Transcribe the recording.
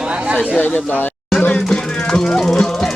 ใส่เสื้อให้เรียบร้อย